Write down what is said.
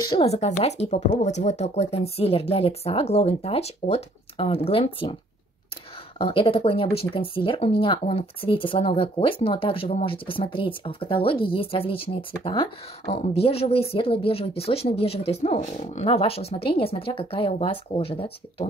Решила заказать и попробовать вот такой консилер для лица Glow in Touch от Glam Team. Это такой необычный консилер. У меня он в цвете слоновая кость, но также вы можете посмотреть в каталоге, есть различные цвета: бежевый, светло-бежевый, песочно-бежевый. То есть, ну, на ваше усмотрение, смотря какая у вас кожа, да, цвет, тон.